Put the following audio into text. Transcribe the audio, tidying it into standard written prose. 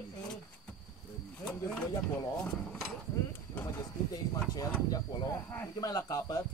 Unde voi acolo? Eu mă descurc de aici, Marcel, unde acolo? Uite mai la capăt.